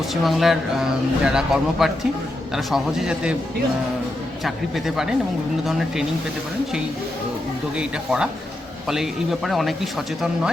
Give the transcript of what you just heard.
পশ্চিমবাংলার যারা কর্মপ্রার্থী তারা সহজে যাতে চাকরি পেতে পারেন এবং বিভিন্ন ধরনের ট্রেনিং পেতে পারেন, সেই উদ্যোগে এটা করা। ফলে এই ব্যাপারে অনেকেই সচেতন নয়।